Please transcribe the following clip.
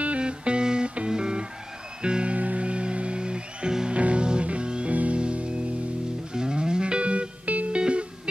(no speech)